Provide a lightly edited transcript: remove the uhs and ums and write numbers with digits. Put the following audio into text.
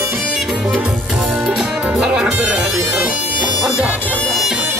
أروح نبرع عليك، أروح ارجع.